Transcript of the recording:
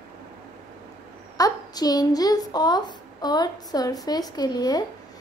अब changes of earth surface के लिए।